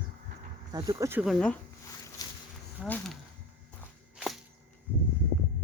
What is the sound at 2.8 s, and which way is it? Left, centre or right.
Speech, centre.